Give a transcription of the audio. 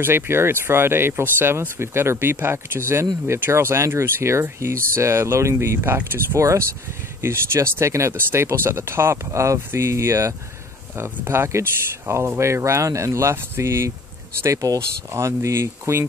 Apiary. It's Friday, April 7th. We've got our bee packages in. We have Charles Andrews here. He's loading the packages for us. He's just taken out the staples at the top of the package all the way around and left the staples on the queen.